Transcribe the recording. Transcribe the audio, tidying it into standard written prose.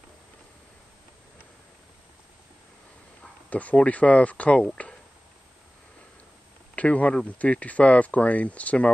The 45 Colt 255 grain semi.